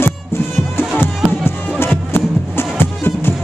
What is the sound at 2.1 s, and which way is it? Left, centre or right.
Music, left.